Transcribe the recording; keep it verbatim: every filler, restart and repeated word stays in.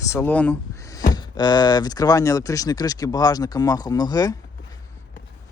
Салону. Е, відкривання електричної кришки багажника махом ноги.